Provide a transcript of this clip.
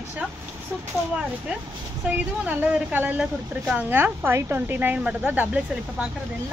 சூப்பராக இருக்குது. ஸோ இதுவும் நல்ல ஒரு கலரில் கொடுத்துருக்காங்க. 529 மட்டும் தான். XXL இப்போ பார்க்குறது.